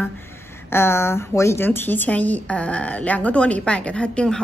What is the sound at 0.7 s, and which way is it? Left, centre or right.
A woman's voice, centre.